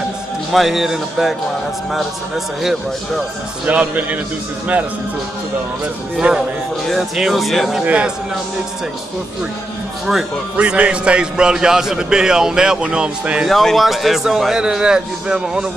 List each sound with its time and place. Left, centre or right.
0.5 s a man's voice: centre
3.6 s a man's voice: centre
6.2 s a man's voice: centre
7.2 s a man's voice: centre
7.8 s a man's voice: centre
10.5 s a man's voice: centre
13.5 s a man's voice: centre